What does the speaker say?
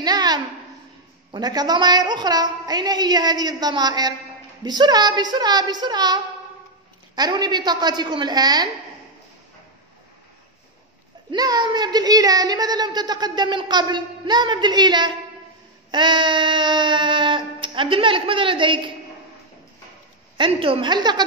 نعم، هناك ضمائر أخرى. أين هي هذه الضمائر؟ بسرعة بسرعة بسرعة، أروني بطاقاتكم الآن. نعم يا عبد الإله، لماذا لم تتقدم من قبل؟ نعم عبد الإله. عبد الملك، ماذا لديك؟ أنتم هل تقدمتم؟